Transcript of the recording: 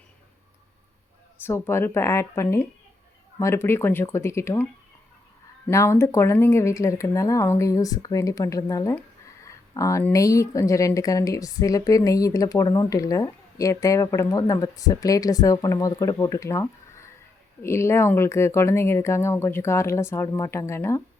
So பருப்பை add பண்ணி மறுபடியும் கொஞ்சம் கொதிக்கட்டும். நான் வந்து குழந்தைங்க வீட்டில் இருக்கிறதுனால அவங்க யூஸுக்கு வேண்டி பண்ணுறதுனால நெய் கொஞ்சம் 2 கரண்டி. சில பேர் நெய் இதில் போடணுன்ட்டு இல்லை, தேவைப்படும் போது நம்ம பிளேட்டில் சர்வ் பண்ணும்போது கூட போட்டுக்கலாம். இல்லை அவங்களுக்கு குழந்தைங்க இருக்காங்க, அவங்க கொஞ்சம் காரெல்லாம் சாப்பிட மாட்டாங்கன்னா.